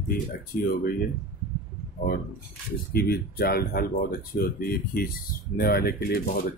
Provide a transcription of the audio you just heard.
अच्छी हो गई है और इसकी भी चाल ढाल बहुत अच्छी होती है, खींचने वाले के लिए बहुत।